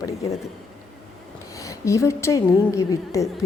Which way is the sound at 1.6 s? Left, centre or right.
Centre.